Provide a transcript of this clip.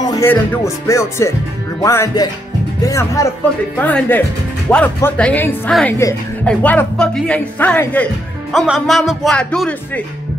Go ahead and do a spell check. Rewind that. Damn, how the fuck they find that? Why the fuck they ain't signed yet? Hey, why the fuck he ain't signed yet? On my mama, boy, I do this shit.